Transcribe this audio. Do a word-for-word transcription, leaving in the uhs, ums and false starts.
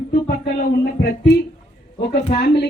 చుట్టుపక్కల ఉన్న ప్రతి ఒక ఫ్యామిలీ.